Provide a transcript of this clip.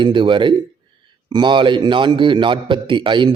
வரை, மாலை 4:45.